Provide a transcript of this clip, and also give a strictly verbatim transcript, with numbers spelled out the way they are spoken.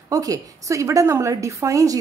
Okay, so ഇവിടെ നമ്മൾ define.